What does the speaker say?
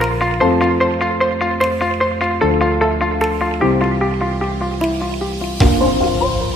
(no speech)